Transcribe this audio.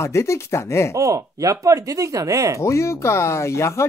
出てきたね。うん、やっぱり出てきたね。というか、やは